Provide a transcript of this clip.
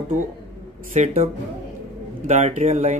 To set up the arterial line.